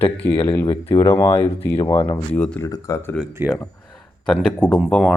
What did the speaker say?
ഒറ്റയ്ക്ക് അല്ലെങ്കിൽ വ്യക്തിപരമായൊരു തീരുമാനം ജീവിതത്തിലെടുക്കാത്തൊരു വ്യക്തിയാണ്. തൻ്റെ കുടുംബമാണ്.